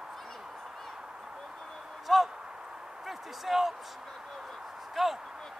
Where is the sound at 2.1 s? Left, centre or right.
Centre.